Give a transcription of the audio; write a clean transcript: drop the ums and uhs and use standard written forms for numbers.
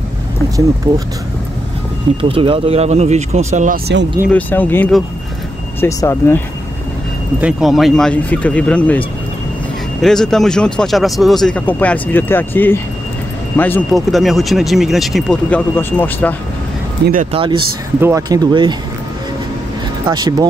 Aqui no Porto, em Portugal, tô gravando um vídeo com o celular sem um gimbal, sem um gimbal, vocês sabem, né? Não tem como, a imagem fica vibrando mesmo. Beleza? Tamo junto, forte abraço a todos vocês que acompanharam esse vídeo até aqui. Mais um pouco da minha rotina de imigrante aqui em Portugal, que eu gosto de mostrar em detalhes, doar quem doer. Ache bom.